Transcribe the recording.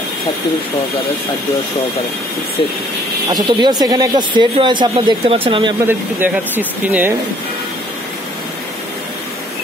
Side table সহকারে, side drawer সহকারে set. আচ্ছা, তো ভিউয়ার্স, এখানে একটা সেট রয়েছে, আপনারা দেখতে পাচ্ছেন। আমি আপনাদের একটু দেখাচ্ছি স্ক্রিনে।